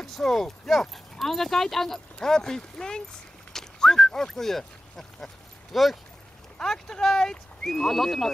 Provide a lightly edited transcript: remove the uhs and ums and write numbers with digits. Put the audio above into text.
Zo, ja. Andere kant, andere. Happy. Links. Zoek achter je. Terug. Achteruit. Oh, laot 'm maar.